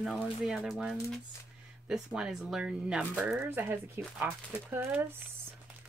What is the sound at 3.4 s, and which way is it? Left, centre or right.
Speech, right.